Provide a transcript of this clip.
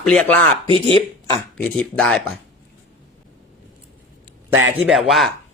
เรียกลาภพี่ทิพย์อ่ะพี่ทิพย์ได้ไป แต่ที่แบบว่า